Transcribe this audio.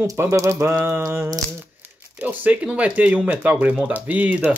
Pam, pam, pam, pam. Eu sei que não vai ter aí um Metal Greymon da vida,